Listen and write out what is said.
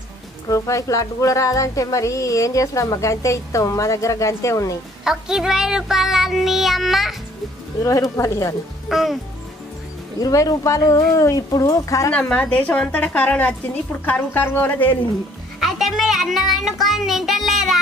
రూపాయికి లడ్డు కూడా రాదంటే మరి ఏం చేస్తున్నామ్మా? గంతే ఇస్తాం, మా దగ్గర గంతే ఉన్నాయి. ఒక 20 రూపాయలు అన్ని అమ్మ. 20 రూపాయలు ఇవ్వాలి. 20 రూపాయలు ఇప్పుడు కరోనా అమ్మా, దేశం అంతటా కరోనా వచ్చింది. ఇప్పుడు కరువు కరువు తేలింది. అయితే మీరు అన్నం వండుకొని తింటలేరా?